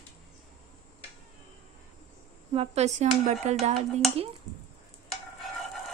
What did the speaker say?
वापस से हम बटर डाल देंगे।